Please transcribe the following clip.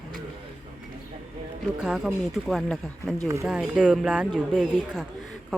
ลูกค้าเขามีทุกวันแหละค่ะ มันอยู่ได้เดิมร้านอยู่เบวิกค่ะเขา